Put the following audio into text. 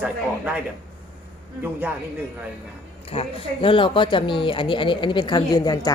จะออกได้แบบ ยุ่งยากนิดนึงอะไรอย่างเงี้ย ค่ะ แล้วเราก็จะมีอันนี้เป็นคำยืนยันจาก